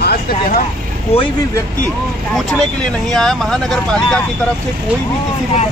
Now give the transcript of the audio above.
आज तक यहाँ कोई भी व्यक्ति पूछने के लिए नहीं आया। महानगर पालिका की तरफ से कोई भी किसी भी।